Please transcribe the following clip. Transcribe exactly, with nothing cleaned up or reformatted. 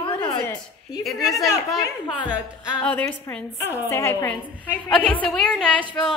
What is it? You It is a byproduct of Oh, there's Prince. Oh. Say hi, Prince. Hi, Prince. Okay, so we are in Nashville.